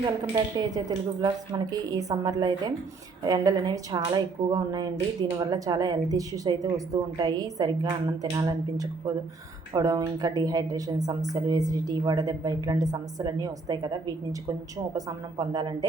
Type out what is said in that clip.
Welcome back to AJ Telugu blogs. మనకి ఈ సమ్మర్లో అయితే ఎండలు అనేవి చాలా ఎక్కువగా ఉన్నాయండి. దీనివల్ల చాలా హెల్త్ ఇష్యూస్ అయితే వస్తూ ఉంటాయి. సరిగ్గా అన్నం తినాలనిపించకపోవడం, ఇంకా డిహైడ్రేషన్ సమస్యలు, ఎసిడిటీ, వడదెబ్బ ఇట్లాంటి సమస్యలన్నీ వస్తాయి కదా. వీటి నుంచి కొంచెం ఉపశమనం పొందాలంటే.